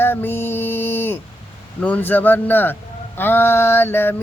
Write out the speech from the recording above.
Me, নুন জবর না, আলামিন।